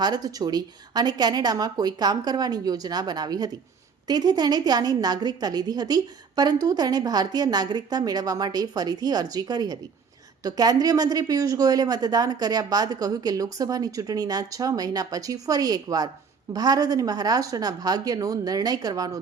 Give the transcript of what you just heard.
ભારત છોડી અને કેનેડામાં કોઈ કામ કરવાની યોજના બનાવી હતી. તેથી તેણે ત્યાંની નાગરિકતા લીધી હતી, પરંતુ તેણે ભારતીય નાગરિકતા મેળવવા માટે ફરીથી અરજી કરી હતી. તો કેન્દ્રીય મંત્રી પિયુષ ગોયલે મતદાન કર્યા બાદ કહ્યું કે લોકસભાની ચૂંટણીના 6 મહિના પછી ફરી એકવાર ભારત અને મહારાષ્ટ્રના ભાગ્યનો નિર્ણય કરવાનો.